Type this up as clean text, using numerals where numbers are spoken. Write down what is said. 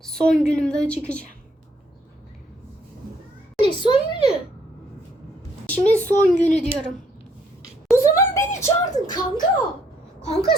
Son günümde çıkacağım. Yani son günü. İşimin son günü diyorum. O zaman beni çağırdın kanka. Kanka.